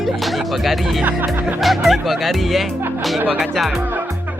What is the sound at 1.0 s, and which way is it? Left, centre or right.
Music, right.